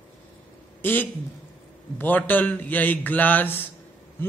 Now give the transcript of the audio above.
एक बॉटल या एक ग्लास।